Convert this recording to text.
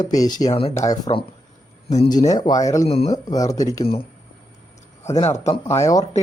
പേശിയാണ് diaphragm. നെഞ്ചിനെ വയറിൽ നിന്ന് വേർതിരിക്കുന്നു. അതിനർത്ഥം അയോർട്ട.